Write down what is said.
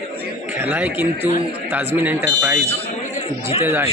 খেলায় কিন্তু Tazmin enterprise জিতে যায়।